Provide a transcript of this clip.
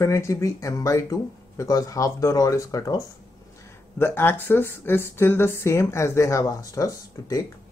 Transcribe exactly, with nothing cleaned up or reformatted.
Definitely be m by two because half the rod is cut off. The axis is still the same as they have asked us to take.